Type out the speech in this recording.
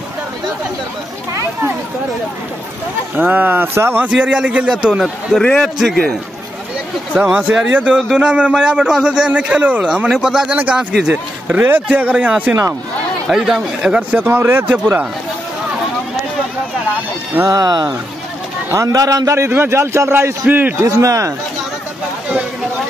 हाँ, सब हंसियरिया निकल जातो न रेत के सब हंसियरिया दोनों में मजा बैठवा सोचे नहीं खेलो, हम नहीं पता चले कहाँ से की छे रेत छे। अगर यहाँ से नाम एकदम अगर सेतमा रेत छे पूरा। हाँ, अंदर अंदर इसमें जल चल रहा है स्पीड इसमें।